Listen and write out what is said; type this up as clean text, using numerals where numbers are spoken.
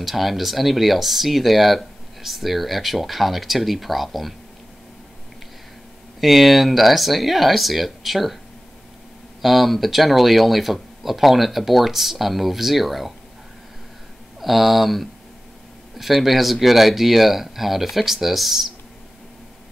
Time. Does anybody else see that? Is there actual connectivity problem? And I say, yeah, I see it, sure. But generally only if an opponent aborts on move 0. If anybody has a good idea how to fix this,